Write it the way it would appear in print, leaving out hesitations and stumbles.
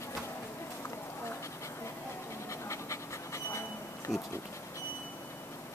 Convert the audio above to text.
Good.